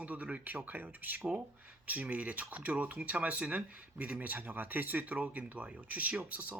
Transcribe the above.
성도들을 기억하여 주시고 주님의 일에 적극적으로 동참할 수 있는 믿음의 자녀가 될 수 있도록 인도하여 주시옵소서.